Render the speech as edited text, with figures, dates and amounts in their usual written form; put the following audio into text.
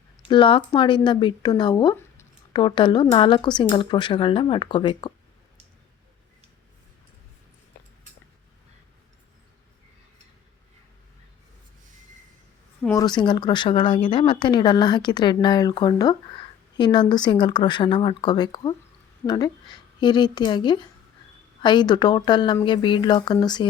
Lock ಮಾಡಿಂದ ಬಿಟ್ಟು ನಾವು ಟೋಟಲ್ಲು 4 ಸಿಂಗಲ್ ಕ್ರೋಶಗಳನ್ನ ಮಾಡ್ಕೋಬೇಕು. 3 ಸಿಂಗಲ್ ಕ್ರೋಶಗಳಾಗಿದೆ. ಮತ್ತು ನೀಡಲ್ನ ಹಾಕಿ ಥ್ರೆಡ್ನ ಎಳ್ಕೊಂಡು ಇನ್ನೊಂದು ಸಿಂಗಲ್ ಕ್ರೋಶನ ಮಾಡ್ಕೋಬೇಕು. ನೋಡಿ, ಈ ರೀತಿಯಾಗಿ 5 ಟೋಟಲ್ ನಮಗೆ ಬೀಡ್ ಲಾಕನ್ನು ಸೇರಿ.